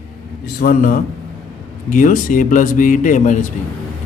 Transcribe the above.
This one gives a plus b into a minus b.